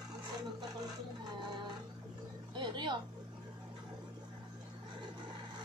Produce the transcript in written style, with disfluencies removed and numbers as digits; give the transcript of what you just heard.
Kasi magpapalpil ha. Ayun, Rio.